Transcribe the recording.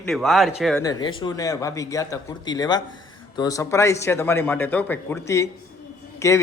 વાર છે અને રેશુ ને ભાભી ગયા હતા કુર્તી લેવા, તો સરપ્રાઈઝ છે તમારી માટે. તો ભાઈ, કુર્તી કેવી?